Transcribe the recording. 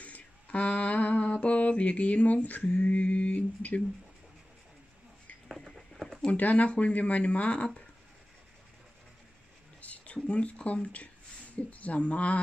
Aber wir gehen morgen früh in den Gym. Und danach holen wir meine Ma ab, dass sie zu uns kommt. Wir zusammen. Ma.